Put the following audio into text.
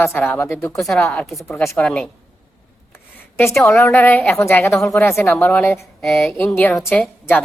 ছাড়া, আমাদের দুঃখ ছাড়া আর কিছু প্রকাশ করার নেই। টেস্টে অলরাউন্ডারে এখন জায়গা দখল করে আছে নাম্বার ওয়ানে ইন্ডিয়ার হচ্ছে।